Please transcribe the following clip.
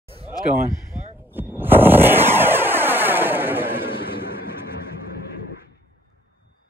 It's going.